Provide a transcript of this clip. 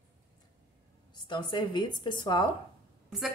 Estão servidos, pessoal.